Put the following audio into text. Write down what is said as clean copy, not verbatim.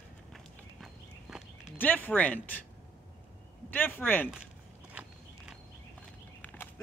Different. Different.